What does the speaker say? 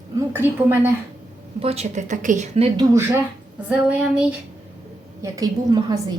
Ну, кріп у мене, бачите, такий не дуже зелений, який був в магазині.